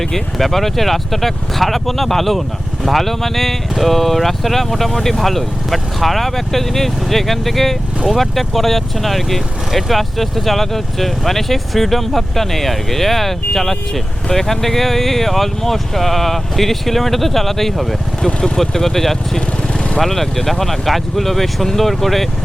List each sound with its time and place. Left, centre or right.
0.0 s speech: centre
18.3 s speech: left
18.5 s speech: centre